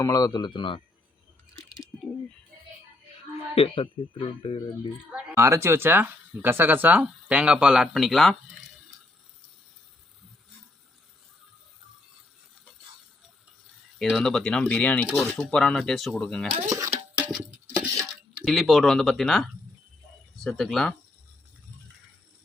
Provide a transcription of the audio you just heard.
மிளகாத்தூள் எத்தனை? அரைச்சி வச்ச கசகசா தேங்காய் பால் ஆட் பண்ணிக்கலாம். இது வந்து பார்த்திங்கன்னா பிரியாணிக்கு ஒரு சூப்பரான டேஸ்ட் கொடுக்குங்க. சில்லி பவுடர் வந்து பார்த்திங்கன்னா சேர்த்துக்கலாம்.